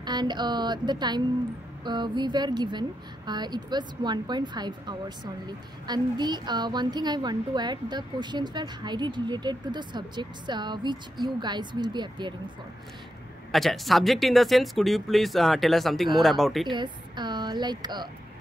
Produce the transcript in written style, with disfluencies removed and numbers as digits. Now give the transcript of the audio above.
And the time we were given, it was 1.5 hours only. And the one thing I want to add, the questions were highly related to the subjects which you guys will be appearing for. Acha, subject in the sense, could you please tell us something more about it? Yes, like.